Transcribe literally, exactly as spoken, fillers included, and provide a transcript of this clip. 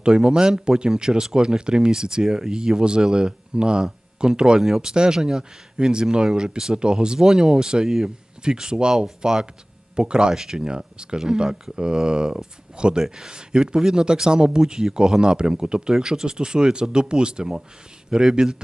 Той момент, потім через кожних три місяці її возили на контрольні обстеження. Він зі мною вже після того дзвонювався і фіксував факт покращення, скажімо mm-hmm. так, ходи. І відповідно так само будь-якого напрямку. Тобто, якщо це стосується, допустимо,